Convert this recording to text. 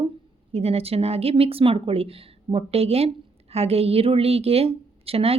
ಇದನ್ನು ಚೆನ್ನಾಗಿ ಮಿಕ್ಸ್ ಮಾಡ್ಕೊಳ್ಳಿ. ಮೊಟ್ಟೆಗೆ ಹಾಗೆ ಈರುಳ್ಳಿಗೆ ಚೆನ್ನಾಗಿ.